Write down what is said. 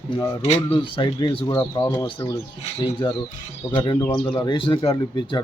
రోడ్లు side drains కూడా problem వస్తే కూడా చేయించారు. ఒక 200 రేషన్ కార్డులు ఇప్పించాడు.